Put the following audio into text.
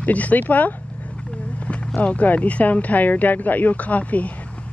Did you sleep well? Yeah. Oh, good. You sound tired. Dad got you a coffee.